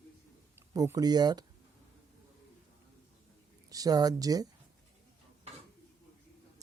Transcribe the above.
প্রক্রিয়ার সাহায্যে।